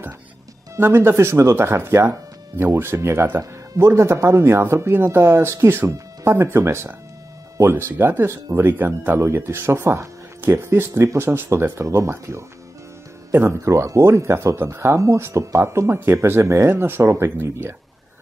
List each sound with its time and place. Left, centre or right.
0.7 s speech: right
5.9 s music: right
6.3 s speech: right